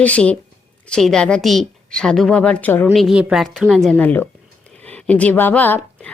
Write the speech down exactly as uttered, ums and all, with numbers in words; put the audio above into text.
এসে সেই দাদাটি সাধু বাবার চরণে গিয়ে প্রার্থনা জানালো যে, বাবা।